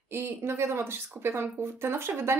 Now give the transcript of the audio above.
I no wiadomo, to się skupia tam. Te nowsze wydania.